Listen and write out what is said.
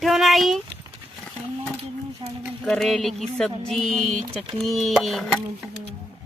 ठेव ना आई. करेले की सब्जी, चटणी.